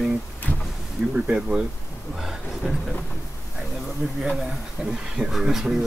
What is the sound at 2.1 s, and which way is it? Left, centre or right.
Speech, centre.